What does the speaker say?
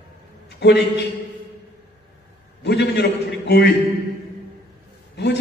Tukole ki? Bojo Bunyoro tuli kubi. Bojo.